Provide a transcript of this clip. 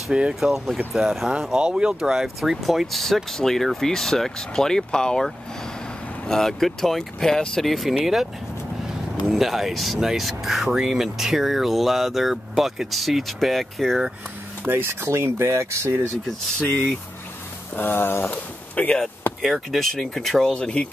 Vehicle, look at that, huh? All-wheel drive, 3.6 liter V6, plenty of power, good towing capacity if you need it. Nice, nice cream interior leather, bucket seats back here. Nice clean back seat, as you can see. We got air conditioning controls and heat.